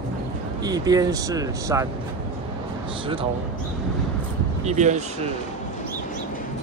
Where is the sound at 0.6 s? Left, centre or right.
Centre.